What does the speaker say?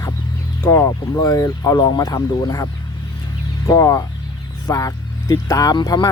ครับ ก็ผมเลยเอาลองมาทำดูนะครับ ก็ ฝากติดตามพม่า